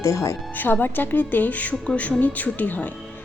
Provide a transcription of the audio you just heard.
হয়। সবার চাকরিতে শুক্র শনি ছুটি হয়।